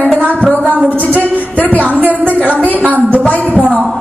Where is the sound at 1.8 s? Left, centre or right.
Right.